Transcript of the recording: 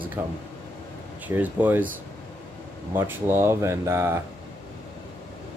To come. Cheers, boys. Much love, and